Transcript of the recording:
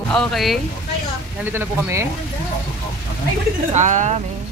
Okay. Nandito na po kami. Sa amin.